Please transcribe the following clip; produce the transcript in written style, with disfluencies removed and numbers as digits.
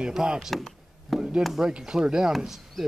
The epoxy, but it didn't break it clear down. It